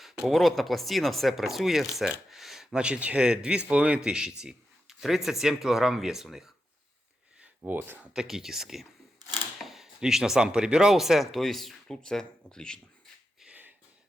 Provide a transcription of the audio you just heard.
Поворотна пластина, все працює, все. Значить, 2,5 тисячі ці. 37 кг вес у них. Вот, такі тиски. Лично сам перебирав все, то есть тут все отлично.